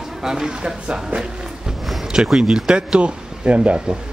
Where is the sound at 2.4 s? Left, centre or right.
Centre.